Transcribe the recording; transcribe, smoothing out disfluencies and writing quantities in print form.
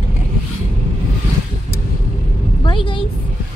Bye guys.